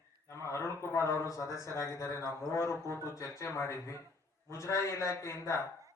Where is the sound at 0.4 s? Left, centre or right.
Left.